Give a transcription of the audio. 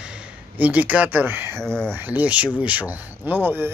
Индикатор легче вышел. Ну,